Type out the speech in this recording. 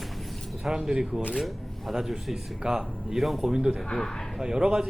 또 사람들이 그거를 받아줄 수 있을까, 이런 고민도 되고 여러 가지.